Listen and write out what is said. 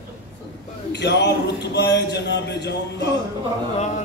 کیا رتبہ ہے جناب جون دا؟